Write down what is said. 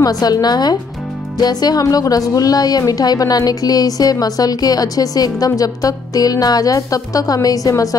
मसलना है। जैसे हम लोग रसगुल्ला या मिठाई बनाने के लिए इसे मसल के अच्छे से एकदम जब तक तेल ना आ जाए तब तक हमें इसे मसल।